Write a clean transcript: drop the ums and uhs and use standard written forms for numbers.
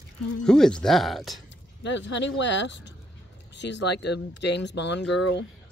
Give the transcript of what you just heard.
Who is that? That's Honey West. She's like a James Bond girl.